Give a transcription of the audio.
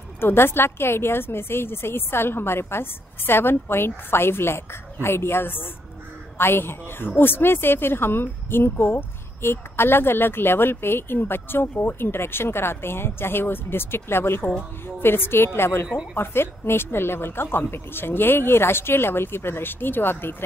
तो 10 लाख के आइडियाज़ में से जैसे इस साल हमारे पास 7.5 लाख आइडियाज़ आए हैं, उसमें से फिर हम इनको एक अलग अलग लेवल पे इन बच्चों को इंटरेक्शन कराते हैं, चाहे वो डिस्ट्रिक्ट लेवल हो, फिर स्टेट लेवल हो और फिर नेशनल लेवल का कंपटीशन। ये राष्ट्रीय लेवल की प्रदर्शनी जो आप देख रहे हैं।